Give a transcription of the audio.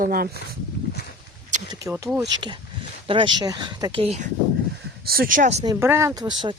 Такі от вулички. До речі, такий сучасний бренд, високий.